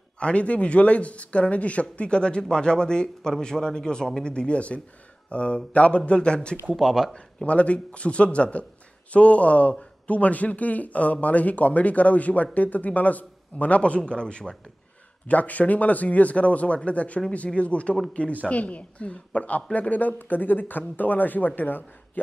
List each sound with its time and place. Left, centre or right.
0.2 s speech: left
6.7 s speech: centre
7.2 s speech: left
15.2 s a woman's voice: left